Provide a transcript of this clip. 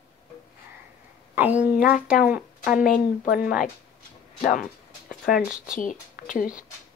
I knocked down, I made one of my friend's tooth.